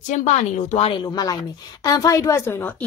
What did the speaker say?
ကျင်းပနေလို့သွားတယ်လို့မှတ်လိုက်မယ်။ M5 အတွက်ဆိုရင်တော့